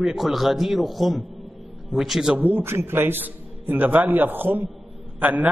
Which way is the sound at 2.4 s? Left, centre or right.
Right.